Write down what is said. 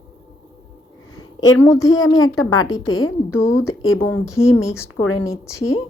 এর মধ্যেই আমি একটা বাটিতে দুধ এবং ঘি মিক্সড করে নিচ্ছি।